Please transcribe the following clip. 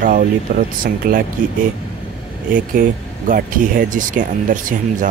अरावली पर्वत श्रृंखला की एक घाटी है जिसके अंदर से हम जा।